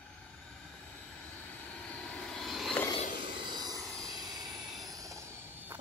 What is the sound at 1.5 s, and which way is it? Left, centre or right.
Vehicle, centre.